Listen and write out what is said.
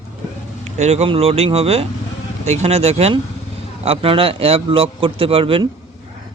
এরকম লোডিং হবে। এখানে দেখেন আপনারা অ্যাপ লক করতে পারবেন।